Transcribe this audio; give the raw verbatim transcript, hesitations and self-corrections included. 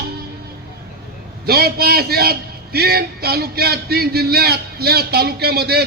जवळपास या तीन तालुक्यात, तीन जिल्ह्यातल्या तालुक्यामध्ये.